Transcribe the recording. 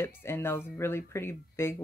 And those really pretty big